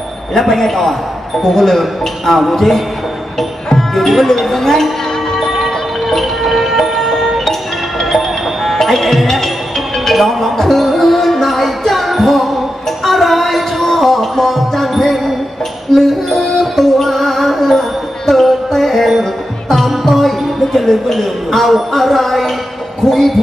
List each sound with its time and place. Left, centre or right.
0.4 s a man's voice: centre
1.8 s a man's voice: centre
6.0 s music: centre
20.9 s a man's voice: centre